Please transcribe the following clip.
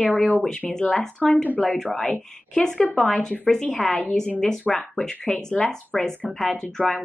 Which means less time to blow dry. Kiss goodbye to frizzy hair using this wrap, which creates less frizz compared to drying.